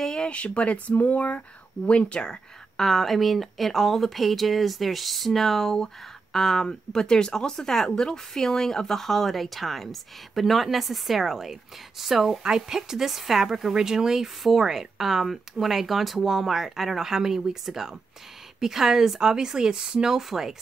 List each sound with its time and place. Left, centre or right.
0.0 s speech: centre
2.8 s a woman's voice: centre